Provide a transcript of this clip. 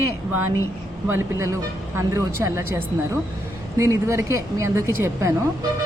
వాణి వాళ్ళ పిల్లలు అందరూ వచ్చి అల్లరి చేస్తున్నారు. నేను ఇదివరకే మీ అందరికీ చెప్పాను.